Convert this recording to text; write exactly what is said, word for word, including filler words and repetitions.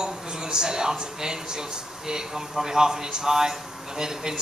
Because we're going to settle it onto the pins, you'll see it come probably half an inch high. You'll hear the pins.